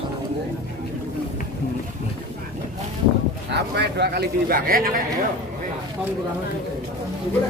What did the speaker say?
Sampai dua kali dibang.